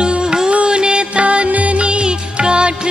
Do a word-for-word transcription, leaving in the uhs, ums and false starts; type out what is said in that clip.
રૂહને તનની ગાંઠ.